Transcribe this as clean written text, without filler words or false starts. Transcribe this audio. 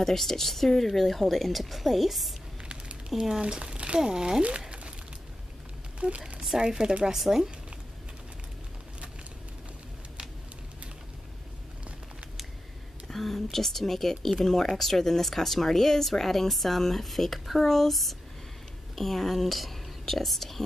Another stitch through to really hold it into place. And then, oops, sorry for the rustling. Just to make it even more extra than this costume already is, we're adding some fake pearls and just